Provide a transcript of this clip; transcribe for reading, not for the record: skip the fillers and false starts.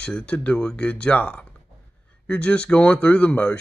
To do a good job. You're just going through the motions.